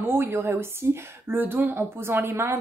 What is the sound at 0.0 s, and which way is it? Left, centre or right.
Speech, right.